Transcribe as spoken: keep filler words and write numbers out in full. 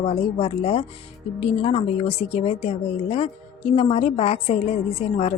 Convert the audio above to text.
வளைவு வரல இப்படின்லாம் நம்ம யோசிக்கவே தேவையில்லை. இந்த மாதிரி பேக் சைடில் டிசைன் வர.